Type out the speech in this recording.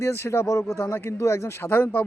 দিয়েছে সেটা বড় কথা না, কিন্তু একজন সাধারণ।